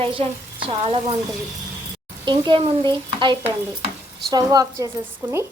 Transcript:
Try చేయండి, చాలా బాగుంటుంది. ఇంకేముంది, అయిపోయింది. స్టవ్ ఆఫ్ చేసేసుకుని.